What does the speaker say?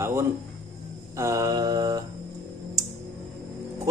Tahun.